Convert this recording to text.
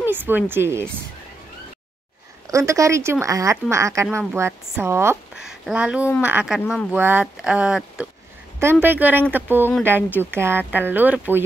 Tumis buncis. Untuk hari Jumat, Ma akan membuat sop, lalu Ma akan membuat tempe goreng tepung dan juga telur puyuh.